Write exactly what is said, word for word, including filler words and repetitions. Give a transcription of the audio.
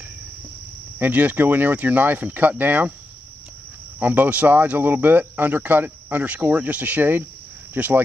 And just go in there with your knife and cut down on both sides a little bit, undercut it, underscore it just a shade, just like